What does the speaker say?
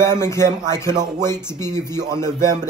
Birmingham, I cannot wait to be with you on November.